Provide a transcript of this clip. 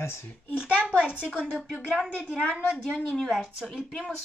Eh sì. Il tempo è il secondo più grande tiranno di ogni universo, il primo.